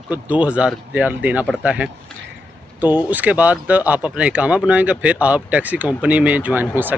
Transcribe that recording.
आपको 2000 रियाल देना पड़ता है। तो उसके बाद आप अपना इकामा बनाएंगे, फिर आप टैक्सी कंपनी में ज्वाइन हो सकते।